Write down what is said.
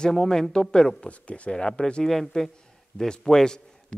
Momento, pero pues que será presidente después.